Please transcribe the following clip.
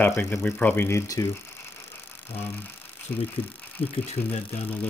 Tapping than we probably need to. So we could tune that down a little.